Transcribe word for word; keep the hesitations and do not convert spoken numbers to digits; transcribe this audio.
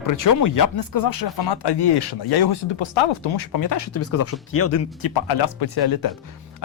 Причому я б не сказав, що я фанат Aviation. Я його сюди поставив, тому що, пам'ятаєш, що тобі сказав, що тут є один, типа, аля спеціалітет.